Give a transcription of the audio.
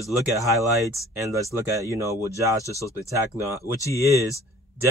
Look at highlights and let's look at, you know, what Josh is so spectacular, which he is.